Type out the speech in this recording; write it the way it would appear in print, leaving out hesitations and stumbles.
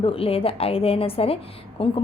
లేదా 5 అయినా సరే కుంకుమ.